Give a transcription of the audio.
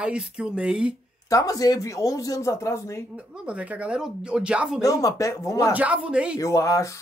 Que o Ney. Tá, mas é 11 anos atrás o Ney. Não, mas é que a galera odiava o Ney. Não, mas pega, vamos lá. Odiava o Ney. Eu acho.